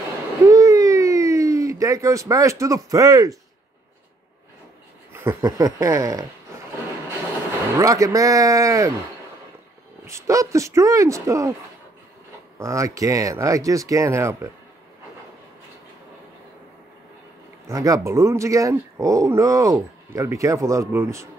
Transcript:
Whee! Deku smash to the face! Rocket Man! Stop destroying stuff. I can't. I just can't help it. I got balloons again? Oh no. You got to be careful of those balloons.